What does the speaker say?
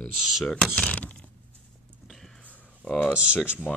Is 6. 6